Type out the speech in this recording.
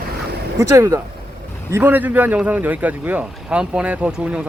굿잡입니다. 이번에 준비한 영상은 여기까지고요. 다음번에 더 좋은 영상.